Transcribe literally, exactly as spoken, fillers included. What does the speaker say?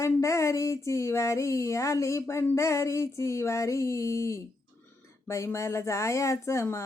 पंढरीची वारी, आली पंढरीची वारी, बाई मला जायाचं मा.